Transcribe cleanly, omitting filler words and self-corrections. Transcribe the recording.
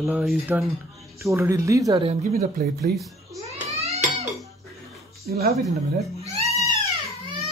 He's done to already leave that in. Give me the plate, please. You'll have it in a minute.